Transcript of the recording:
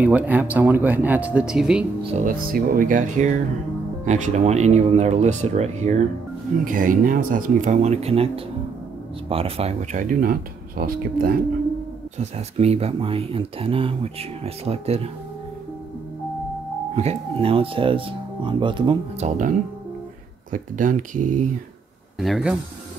What apps I want to go ahead and add to the TV. So let's see what we got here. I actually don't want any of them that are listed right here. Okay, now it's asking me if I want to connect Spotify, which I do not, so I'll skip that. So it's asking me about my antenna, which I selected. Okay, now it says on both of them, it's all done. Click the done key, and there we go.